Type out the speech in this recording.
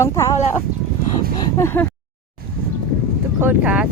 องเท้าแล้ว ทุกคนค่ะ